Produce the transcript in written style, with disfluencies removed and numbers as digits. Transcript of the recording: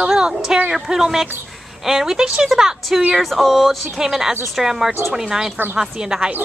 A little terrier poodle mix, and we think she's about 2 years old. She came in as a stray on March 29th from Hacienda Heights.